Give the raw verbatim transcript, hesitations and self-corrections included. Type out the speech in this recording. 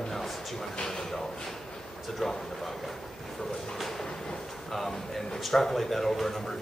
Amounts to two hundred million dollars. It's a drop in the bucket for what they do. Um, and extrapolate that over a number of